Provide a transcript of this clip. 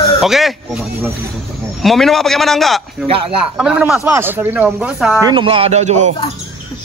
Oke? Mau minum apa gimana enggak? Enggak. Ambil minum, Mas, Mas. Enggak usah minum, enggak usah. Minum lah ada aja kok.